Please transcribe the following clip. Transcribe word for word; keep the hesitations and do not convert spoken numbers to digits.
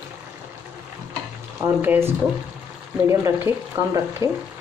और गैस को मीडियम रखें, कम रखें।